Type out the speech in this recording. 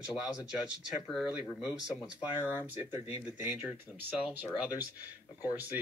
Which allows a judge to temporarily remove someone's firearms if they're deemed a danger to themselves or others. Of course, the